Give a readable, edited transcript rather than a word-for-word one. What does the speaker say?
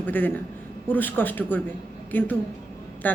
পেতে দেয় না। পুরুষ কষ্ট করবে, কিন্তু তার।